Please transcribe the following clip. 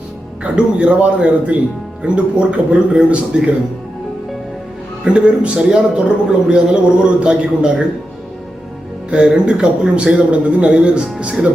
கடும் இரவான நேரத்தில் ரெண்டு போர்க்கப்பல்கள் ரெண்டு சந்திக்கிறது. ரெண்டு பேரும் சரியான தொடர்பு கொள்ள முடியாதனால ஒருவர் தாக்கி கொண்டார்கள். ரெண்டு கப்பலும் சேதமடைந்தது. நிறைய பேர்.